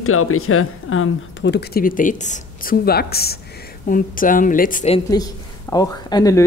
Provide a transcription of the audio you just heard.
Unglaublicher Produktivitätszuwachs und letztendlich auch eine Lösung.